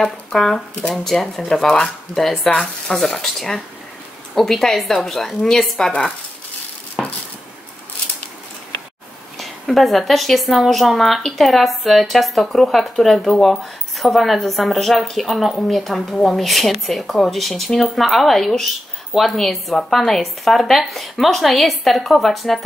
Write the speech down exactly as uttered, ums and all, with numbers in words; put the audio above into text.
Jabłka będzie wędrowała beza. O, zobaczcie. Ubita jest dobrze, nie spada. Beza też jest nałożona i teraz ciasto kruche, które było schowane do zamrażalki, ono u mnie tam było mniej więcej około dziesięć minut, no ale już ładnie jest złapane, jest twarde. Można je starkować na